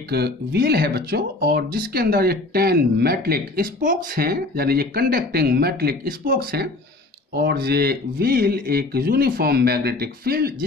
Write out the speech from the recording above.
एक व्हील है बच्चों, और जिसके अंदर ये 10 मेटलिक स्पोक्स हैं, यानी ये conducting metallic spokes हैं, और ये व्हील एक uniform magnetic field.